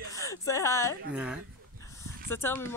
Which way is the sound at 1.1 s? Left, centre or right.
Centre.